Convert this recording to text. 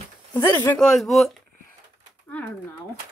Is that a tranquilized bullet? I don't know.